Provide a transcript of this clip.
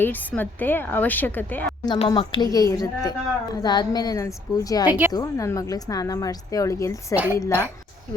Rights ಮತ್ತು ಅವಶ್ಯಕತೆ ನಮ್ಮ ಮಕ್ಕಳಿಗೆ ಇರುತ್ತೆ. ಅದಾದಮೇಲೆ ನನ್ನ ಪೂಜೆ ಆಯಿತು. ನನ್ನ ಮಗಳಿಗೆ ಸ್ನಾನ ಮಾಡಿಸ್ದೆ. ಅವಳಿಗೆ ಹೆಲ್ತ್ ಸರಿ ಇಲ್ಲ.